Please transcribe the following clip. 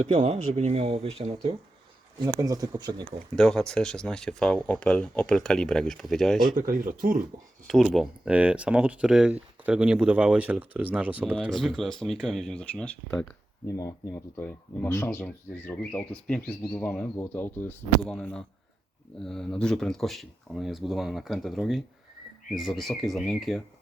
Piona, żeby nie miało wyjścia na tył i napędza tylko przednie koło. DOHC 16V Opel Calibra, jak już powiedziałeś. Opel Calibra Turbo. Turbo. Samochód, którego nie budowałeś, ale który znasz osobę, No, jak która zwykle z Tomikiem nie będziemy zaczynać. Tak. Nie ma tutaj, nie ma szans, żebym tutaj zrobił. To auto jest pięknie zbudowane, bo to auto jest zbudowane na duże prędkości. Ono nie jest zbudowane na kręte drogi. Jest za wysokie, za miękkie.